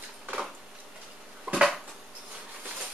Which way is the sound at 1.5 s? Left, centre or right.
Right.